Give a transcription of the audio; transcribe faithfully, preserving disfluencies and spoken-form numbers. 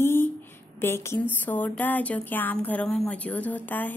Baking soda जो कि आम घरों में मौजूद होता है।